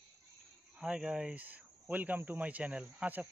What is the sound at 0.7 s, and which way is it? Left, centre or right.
Speech, centre.